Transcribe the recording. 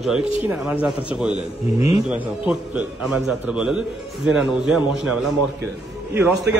Joyi kichkina amortizatorcha qo'yiladi. Xuddi mana shunaqa to'rtta amortizator bo'ladi. Сиденье ni o'zi ham mashina bilan borib keladi. И rostiga.